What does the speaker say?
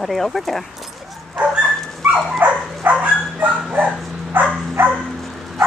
Over there.